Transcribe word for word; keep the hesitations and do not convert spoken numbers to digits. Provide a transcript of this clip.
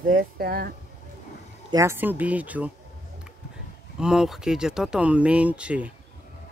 Essa é a Cymbidium, uma orquídea totalmente.